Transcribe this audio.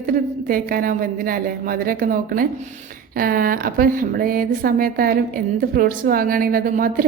തേക്കാനാകുമ്പോൾ എന്തിനല്ലേ മധുരമൊക്കെ നോക്കണേ. അപ്പോൾ നമ്മൾ ഏത് സമയത്തായാലും എന്ത് ഫ്രൂട്ട്സ് വാങ്ങുകയാണെങ്കിലും അത് മധുരം.